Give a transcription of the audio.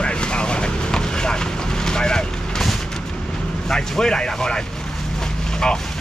来200块来，来来来，来一尾来啦，吼来，哦。